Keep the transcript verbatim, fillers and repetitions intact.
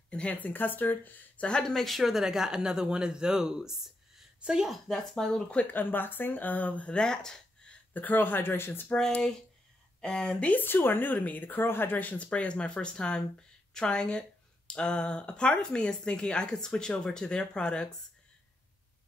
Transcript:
Enhancing Custard. So I had to make sure that I got another one of those. So yeah, that's my little quick unboxing of that, the Curl Hydration Spray. And these two are new to me. The Curl Hydration Spray is my first time trying it. Uh, a part of me is thinking I could switch over to their products.